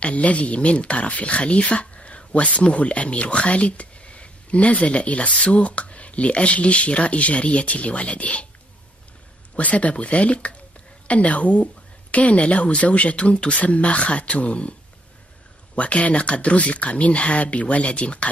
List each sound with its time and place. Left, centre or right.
0.0 s speech: left
9.6 s speech: left